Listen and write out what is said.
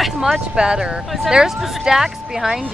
It's much better. There's the stacks behind